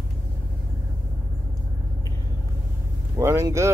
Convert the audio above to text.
Running good.